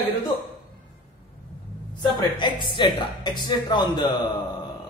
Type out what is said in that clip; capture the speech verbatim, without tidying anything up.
ಆಗಿರೋದು separate, etcetera etcetera ಒಂದು.